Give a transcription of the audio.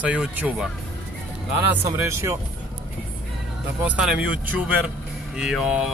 Sa YouTube-a. Danas sam rešio da postanem YouTuber i.